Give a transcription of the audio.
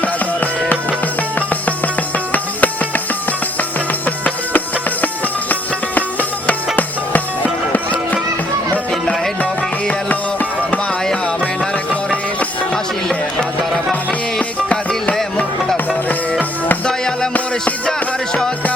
ঝরে। মদিনায় নবী এলো মায়া মেনার করে, আসিলে হাজার মালিক কাঁদিলে মুক্তা ঝরে। দয়াল মুর্শিদ যাহার সখা।